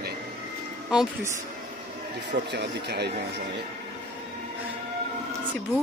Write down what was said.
En plus. Deux fois Pirates des Caraïbes dans la journée. C'est beau.